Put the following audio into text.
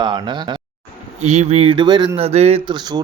ആണ്. ഈ വീട് വരുന്നത് തൃശ്ശൂർ.